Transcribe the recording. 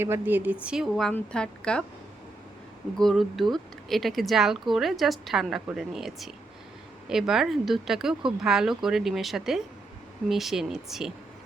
এবার দিয়ে দিচ্ছি 1/3 কাপ গরুর দুধ। এটাকে জাল করে জাস্ট ঠান্ডা করে নিয়েছি। এবার দুধটাকেও খুব ভালো করে ডিমের সাথে মিশিয়ে নিচ্ছি।